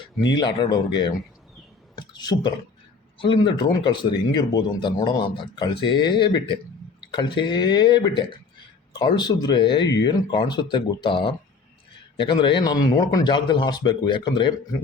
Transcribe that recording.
ನೀಲಿ ಆಟ ಆಡೋರಿಗೆ ಸೂಪರ್. ಅಲ್ಲಿಂದ ಡ್ರೋನ್ ಕಳ್ಸಿದ್ರೆ ಹೆಂಗಿರ್ಬೋದು ಅಂತ ನೋಡೋಣ ಅಂತ ಕಳಿಸೇ ಬಿಟ್ಟೆ, ಕಳಿಸೇ ಬಿಟ್ಟೆ. ಕಳಿಸಿದ್ರೆ ಏನು ಕಾಣಿಸುತ್ತೆ ಗೊತ್ತಾ? ಯಾಕಂದರೆ ನಾನು ನೋಡ್ಕೊಂಡು ಜಾಗದಲ್ಲಿ ಹಾರಿಸ್ಬೇಕು. ಯಾಕಂದರೆ.